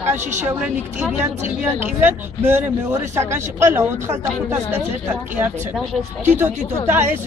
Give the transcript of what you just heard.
საკანში შევლენ, იქ ტირიან, წივიან, კივიან, მერე მეორე საკანში ყველა 400 და 500 კაცს ერთად კი არ ცემენ. თითო-თითო და ეს.